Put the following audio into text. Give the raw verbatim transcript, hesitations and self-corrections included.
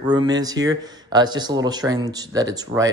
Room is here. Uh, it's just a little strange that it's right